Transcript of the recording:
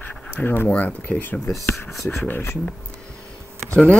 Here's one more application of this situation. So now